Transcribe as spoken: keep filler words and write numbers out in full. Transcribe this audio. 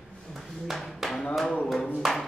Vana avo.